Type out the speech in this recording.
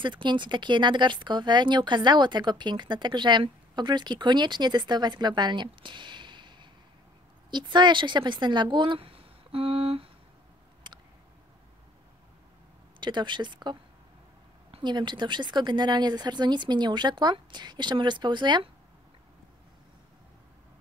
Zetknięcie takie nadgarstkowe nie ukazało tego piękna, także ogródki koniecznie testować globalnie. I co jeszcze chciałam powiedzieć, ten lagun? Czy to wszystko? Nie wiem, czy to wszystko. Generalnie za bardzo nic mnie nie urzekło. Jeszcze może spauzuję.